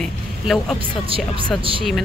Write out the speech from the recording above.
لو أبسط شيء، أبسط شيء من.